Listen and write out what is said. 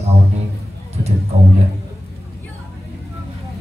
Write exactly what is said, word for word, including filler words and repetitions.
Ngauni beten kaula.